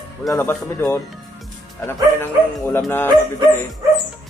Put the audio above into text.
Lalabas kami doon. Hanap kami ng ulam na mabibili.